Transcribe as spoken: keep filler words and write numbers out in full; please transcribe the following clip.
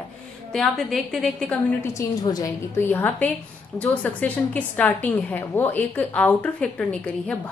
तो यहाँ पे देखते देखते कम्युनिटी चेंज हो जाएगी। तो यहाँ पे जो सक्सेशन की स्टार्टिंग है वो एक आउटर फैक्टर ने करी है।